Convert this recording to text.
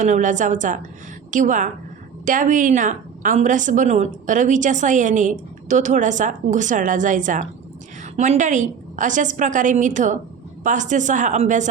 बनवला जायचा किंवा त्यावेळी ना आमरस बनवून रवीच्या साह्याने तो थोडासा घुसळला जायचा. मंडळी, अशाच प्रकारे मी इथं 5 ते 6 आंब्याचा.